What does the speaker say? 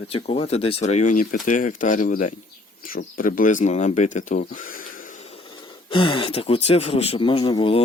Тюкувати десь в районі 5 гектарів в день, щоб приблизно набити таку цифру, щоб можна було.